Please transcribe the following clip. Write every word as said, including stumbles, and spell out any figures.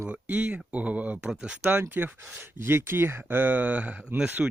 І у протестантів, які е, несуть.